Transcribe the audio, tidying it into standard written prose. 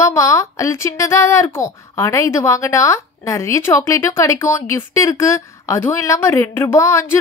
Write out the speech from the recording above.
ஆமா, அதுல சின்னதா தான் இருக்கும். ஆனா இது வாங்கினா நிறைய சாக்லேட்டும் கிடைக்கும், கிஃப்ட் இருக்கு. அதுவும் இல்லாம 2 ரூபா 5.